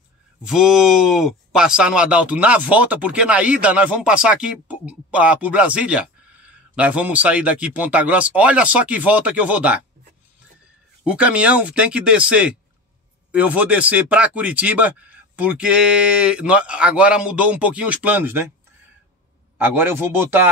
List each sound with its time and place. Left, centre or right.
0.4 s speech: centre
11.1 s speech: centre
19.6 s speech: centre